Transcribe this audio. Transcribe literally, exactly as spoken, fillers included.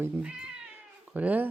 있네. 그래?